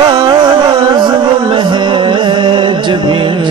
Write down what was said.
वो महजबीन।